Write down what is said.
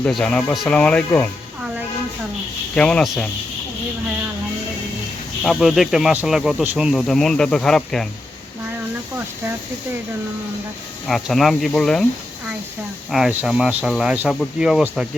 চান আপু, আসসালামু আলাইকুম। ওয়ালাইকুম সালাম। কেমন আছেন? জি ভাই, আলহামদুলিল্লাহ। আপু দেখতে মাশাআল্লাহ কত সুন্দর, তো মনটা তো খারাপ কেন? ভাই অনেক কষ্টে আছি তো, এই জন্য মনটা। আচ্ছা, নাম কি বললেন? আয়শা। আয়েশা, মাশাআল্লাহ। আয়েশা আপু কি অবস্থা, কি?